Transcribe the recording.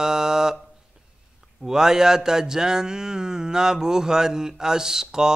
वयतजन्नबुहल अशक़ा।